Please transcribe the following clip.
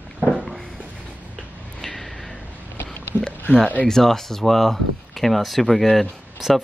That exhaust as well came out super good. Sub